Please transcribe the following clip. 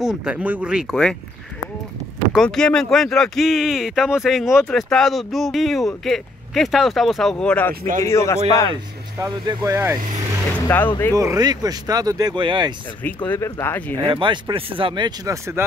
Punta, es muy rico, ¿eh? ¿Con quién me encuentro aquí? Estamos en otro estado do Rio. ¿Qué estado estamos ahora, mi querido Gaspar? Goiás, estado de Goiás. Estado de Do rico estado de Goiás. É rico de verdade, né? É, mais precisamente na cidade.